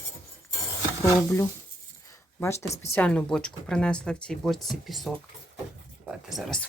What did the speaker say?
Роблю. Бачите, спеціальну бочку принесла, в цій бочці пісок. Давайте зараз.